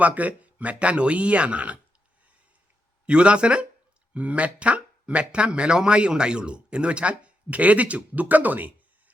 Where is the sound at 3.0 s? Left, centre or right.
Right.